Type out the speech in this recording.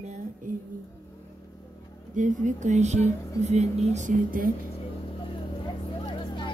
Mère Élie. Depuis quand je venu sur terre.